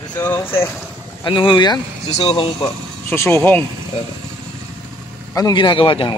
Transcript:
Susuhong, sir. Ano ho yan? Susuhong po. Susuhong. Anong ginagawa dyan?